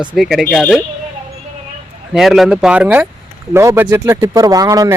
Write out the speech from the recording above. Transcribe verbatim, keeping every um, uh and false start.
வசதி கிடைக்காது. நேரில் வந்து பாருங்கள். லோ பட்ஜெட்டில் டிப்பர் வாங்கணும்னு.